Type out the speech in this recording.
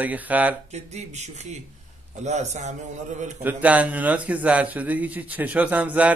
سگ خر. جدی، بیشوخی. حالا اصلا همه اونا رو ول کن. تو دندونات که زرد شده هیچی، چشات هم زرد.